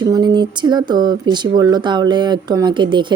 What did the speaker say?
পিসিমণি নিচ্ছিল, তো পিসি বললো তাহলে একটু আমাকে দেখে।